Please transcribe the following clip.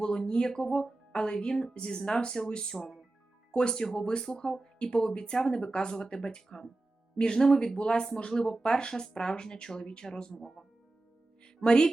Було ніяково, але він зізнався у усьому. Кость його вислухав і пообіцяв не виказувати батькам. Між ними відбулась, можливо, перша справжня чоловіча розмова. Марійка.